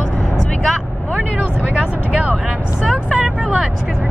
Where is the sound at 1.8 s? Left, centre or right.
Right.